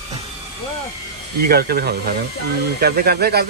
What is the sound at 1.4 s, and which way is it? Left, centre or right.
Speech, right.